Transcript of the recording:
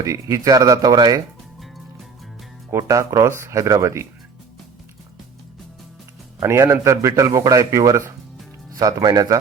ही चार दातावर आहे, कोटा क्रॉस हैदराबादी. आणि यानंतर बिटल बोकडा आहे, प्युअर, 7 महिन्याचा.